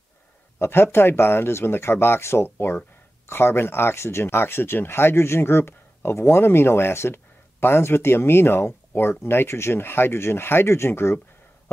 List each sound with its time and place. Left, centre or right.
0.6 s speech: left